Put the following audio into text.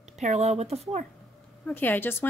parallel with the floor. Okay, I just went